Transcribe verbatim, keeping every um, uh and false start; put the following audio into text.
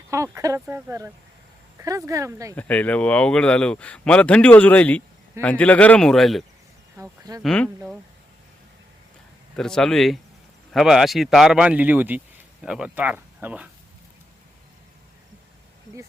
हो, खरंच हो, खरंच खरंच गरमलंय. ह्याला बुवा, अवघड झालं हो. मला थंडी वाजू राहिली आणि तिला गरम होऊ राहिलं. हो, खरंच हम्म? गरमलं हो. तर चालू आहे. हा बा, अशी तार बांधलेली होती. हा बा तार, हा बा. दिस.